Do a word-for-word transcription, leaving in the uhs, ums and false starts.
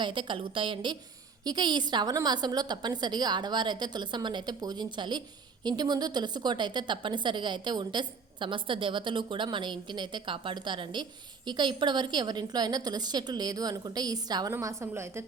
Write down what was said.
అయితే కలుగుతాయండి. ఇక ఈ శ్రావణ మాసంలో తప్పనిసరిగా ఆడవారైతే తులసమ్మని అయితే పూజించాలి. ఇంటి ముందు తులసి కోట అయితే తప్పనిసరిగా అయితే ఉంటే సమస్త దేవతలు కూడా మన ఇంటిని అయితే కాపాడుతారండి. ఇక ఇప్పటివరకు ఎవరింట్లో అయినా తులసి చెట్టు లేదు అనుకుంటే ఈ శ్రావణ మాసంలో అయితే.